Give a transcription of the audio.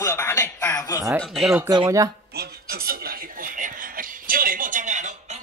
Đấy, rất ok quá nhá. Thực sự là hiệu quả đấy. Chưa đến 100 ngàn đâu.